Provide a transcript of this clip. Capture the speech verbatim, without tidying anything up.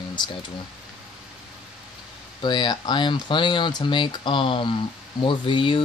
Schedule. But yeah, I am planning on to make um more videos.